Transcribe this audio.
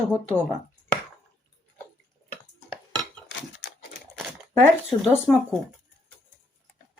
Готова. Перцю до смаку.